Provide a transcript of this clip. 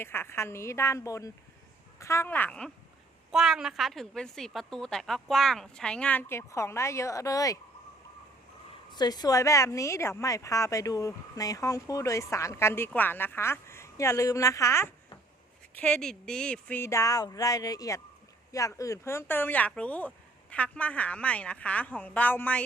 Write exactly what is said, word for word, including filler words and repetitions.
ค่ะ คันนี้ด้านบน ข้างหลัง กว้างนะคะ ถึงเป็น สี่ ประตูแต่ก็กว้างใช้งานเก็บของได้เยอะเลย สวยๆ แบบนี้เดี๋ยวใหม่พาไปดูในห้องผู้โดยสารกันดีกว่านะคะ อย่าลืมนะคะ เครดิตดี ฟรีดาวน์รายละเอียดอย่างอื่นเพิ่มเติมอยากรู้ ทักมาหาใหม่นะคะ ของเราไม่